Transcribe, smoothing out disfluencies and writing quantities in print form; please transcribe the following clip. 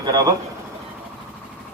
करावं.